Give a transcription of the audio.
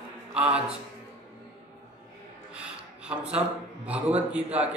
आज हम सब भगवत गीता के।